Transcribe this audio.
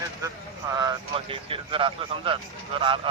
जर तुम्हाला घ्यायचे जर असलं समजा जर.